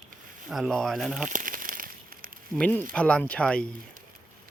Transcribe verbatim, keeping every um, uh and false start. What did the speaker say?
อร่อยแล้วนะครับ มิ้นท์พลันชัย